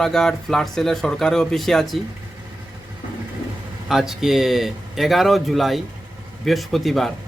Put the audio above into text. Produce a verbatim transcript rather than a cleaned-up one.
ঘাট ফ্ল্যাট সেলের সরকারি অফিসে আছি। আজকে এগারো জুলাই বৃহস্পতিবার।